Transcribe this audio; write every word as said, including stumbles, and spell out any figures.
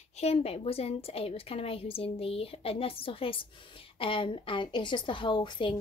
Him, but it wasn't. It was Kaname who's in the uh, nurse's office, um, and it was just the whole thing.